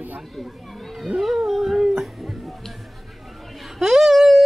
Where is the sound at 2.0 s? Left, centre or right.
Centre.